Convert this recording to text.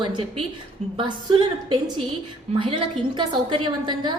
అని చెప్పి బస్సులను పెంచి మహిళలకు ఇంకా సౌకర్యవంతంగా.